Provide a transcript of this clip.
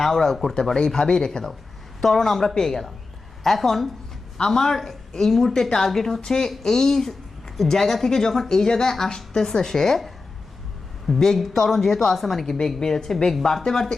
নাও করতে পারো, এইভাবেই রেখে দাও। ত্বরণ আমরা পেয়ে গেলাম। এখন আমার এই মুহূর্তে টার্গেট হচ্ছে এই জায়গা থেকে যখন এই জায়গায় আসতেছে সে, বেগ ত্বরণ যেহেতু আছে মানে কি বেগ বেড়েছে, বেগ বাড়তে বাড়তে।